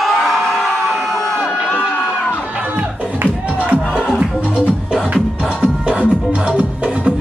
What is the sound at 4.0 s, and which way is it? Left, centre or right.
Music, centre.